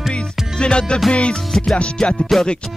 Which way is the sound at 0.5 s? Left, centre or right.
Left.